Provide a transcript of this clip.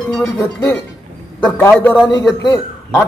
Ticket घेतली तर काय दराने घेतली?